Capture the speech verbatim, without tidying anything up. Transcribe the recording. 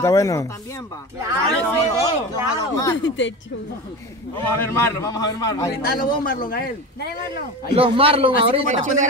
Está bueno. También va. Claro, claro. Vamos a ver Marlon, vamos a ver Marlon. Gritalo vos, Marlon, a él. Dale, Marlon. Los Marlon ahorita.